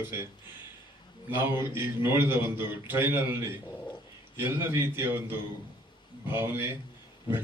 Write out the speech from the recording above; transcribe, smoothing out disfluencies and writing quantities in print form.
ನಾವು ಈಗ ನೋಡಿದ ಒಂದು ಟ್ರೈಲರಲ್ಲಿ ಎಲ್ಲ ರೀತಿಯ ಒಂದು ಭಾವನೆ.